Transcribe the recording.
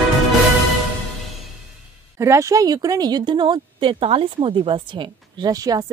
Russia Ukraine યુદ્ધનો 43મો દિવસ છે. Russia.